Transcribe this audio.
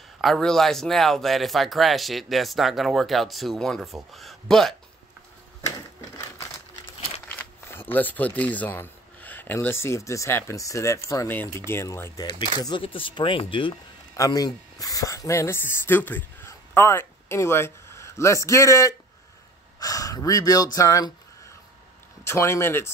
I realize now that if I crash it, that's not going to work out too wonderful. But let's put these on and let's see if this happens to that front end again like that. Because look at the spring, dude. I mean, fuck, man, this is stupid. All right, anyway, let's get it. Rebuild time, 20 minutes.